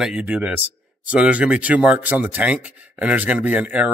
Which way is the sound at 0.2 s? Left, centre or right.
Centre.